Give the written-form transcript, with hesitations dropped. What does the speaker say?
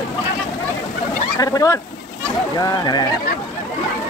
Ya, ya.